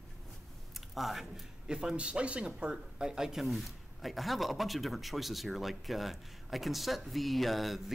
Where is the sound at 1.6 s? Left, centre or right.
Centre.